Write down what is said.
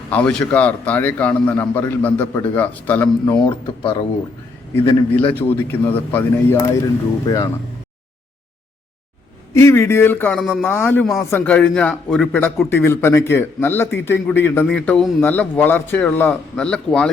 ആവശ്യക്കാർ താഴെ കാണുന്ന നമ്പറിൽ ബന്ധപ്പെടുക. സ്ഥലം നോർത്ത് പറവൂർ. ഇതിന് വില ചോദിക്കുന്നത് 15,000 രൂപയാണ്. ഈ വീഡിയോയിൽ കാണുന്ന 4 മാസം കഴിഞ്ഞ ഒരു പിടക്കുട്ടി വിൽപ്പനയ്ക്ക്. നല്ല തീറ്റയും കൂടി ഇടനീട്ടവും നല്ല വളർച്ചയുള്ള നല്ല ക്വാളിറ്റി.